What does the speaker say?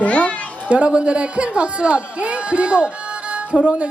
여러분들의 큰 박수와 함께 그리고 결혼을.